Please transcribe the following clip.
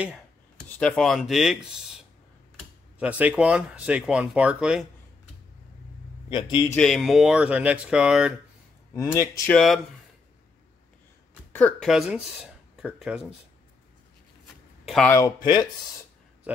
Stefon Diggs. Is that Saquon? Saquon Barkley. We got DJ Moore as our next card. Nick Chubb. Kirk Cousins. Kirk Cousins. Kyle Pitts. Is